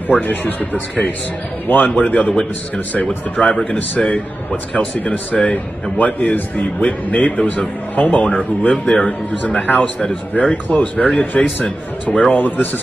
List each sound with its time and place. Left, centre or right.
0.2 s a man's voice: left
3.3 s speech: centre
3.7 s a man's voice: left
8.8 s speech: centre
9.7 s speech: left